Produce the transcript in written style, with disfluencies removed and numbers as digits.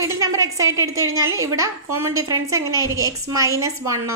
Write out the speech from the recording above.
Middle number X ആയിട്ട് എടുത്തു കഴിഞ്ഞാൽ ഇവിടെ കോമൺ ഡിഫറൻസ് എങ്ങനെയായിരിക്കും? X minus 1.